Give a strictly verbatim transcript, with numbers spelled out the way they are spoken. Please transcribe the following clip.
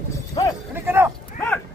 Hey, ini kena.